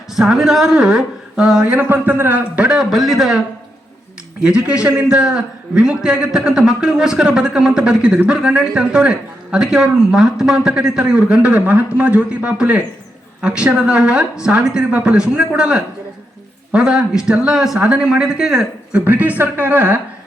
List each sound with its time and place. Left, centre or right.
0.2 s a man's voice: centre
1.7 s speech: right
2.4 s a man's voice: centre
2.7 s speech: centre
4.4 s a man's voice: centre
19.0 s speech: right